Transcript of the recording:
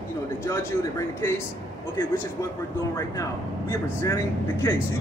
You know, they judge you, they bring the case. Okay, which is what we're doing right now. We are presenting the case. You